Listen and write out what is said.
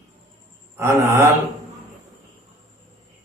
ஆனால்.